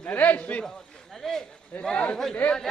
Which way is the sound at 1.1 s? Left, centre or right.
Centre.